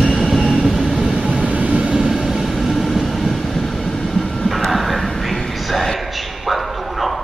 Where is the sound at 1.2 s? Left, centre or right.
Right.